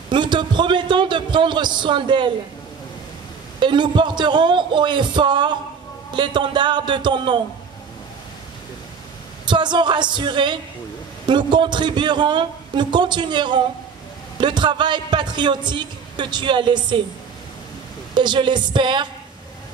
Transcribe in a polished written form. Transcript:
Nous te promettons de prendre soin d'elle et nous porterons haut et fort l'étendard de ton nom. Sois-en rassurés, nous continuerons le travail patriotique que tu as laissé. Et je l'espère,